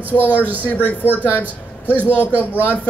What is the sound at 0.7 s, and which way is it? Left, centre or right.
Speech, left.